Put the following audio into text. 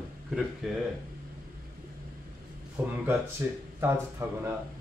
그렇게 봄같이 따뜻하거나.